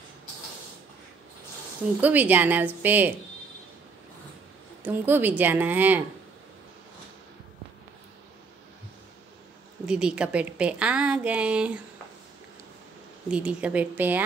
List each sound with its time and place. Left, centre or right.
2.0 s a woman's voice: centre
4.8 s a woman's voice: centre
9.8 s a woman's voice: centre
13.3 s a woman's voice: centre